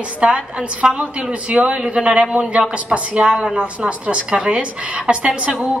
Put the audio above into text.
Amistat. Ens fa molta il·lusió i li donarem un lloc especial en els nostres carrers. Estem segur.